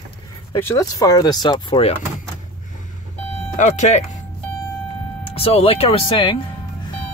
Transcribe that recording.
Actually, let's fire this up for you. Okay. So, like I was saying,